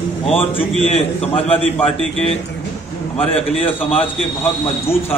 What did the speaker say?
और चूंकि ये समाजवादी पार्टी के हमारे अकलियत समाज के बहुत मजबूत।